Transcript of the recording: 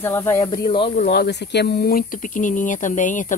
Ela vai abrir logo, logo. Essa aqui é muito pequenininha também.